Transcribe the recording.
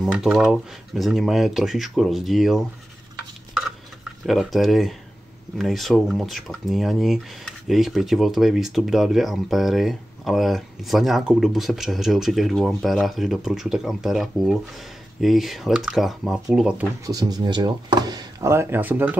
Montoval, mezi nimi je trošičku rozdíl. Ty adaptéry nejsou moc špatný ani, jejich 5V výstup dá 2 ampéry, ale za nějakou dobu se přehřejou při těch 2 ampérách, takže doporučuji tak ampéra a půl. Jejich ledka má půl wattu, co jsem změřil, ale já jsem tento